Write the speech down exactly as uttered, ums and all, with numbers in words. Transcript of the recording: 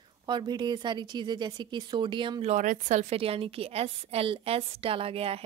और भी ढेर सारी चीज़ें जैसे कि sodium laureth sulphate यानी कि S L S डाला गया है।